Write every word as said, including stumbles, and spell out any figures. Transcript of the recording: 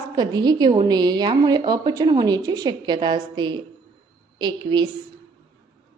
कधीही घेऊ नये, यामुळे अपचन होण्याची शक्यता असते. एकवीस.